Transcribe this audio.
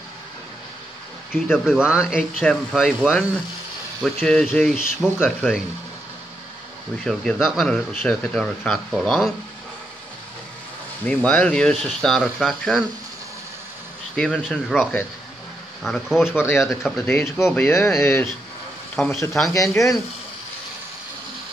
GWR 8751, which is a smoker train. We shall give that one a little circuit on a track for long. Meanwhile, here's the star attraction, Stephenson's Rocket. And of course, what they had a couple of days ago here is Thomas the Tank Engine.